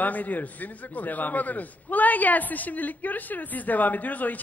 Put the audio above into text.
Devam ediyoruz. Deniz'e Biz devam ediyoruz. konuşturmadınız. Kolay gelsin şimdilik. Görüşürüz. Biz devam ediyoruz. O.